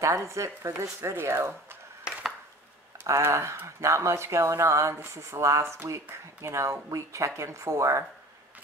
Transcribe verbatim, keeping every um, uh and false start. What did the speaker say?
That is it for this video. Uh, not much going on. This is the last week, you know, week check-in four.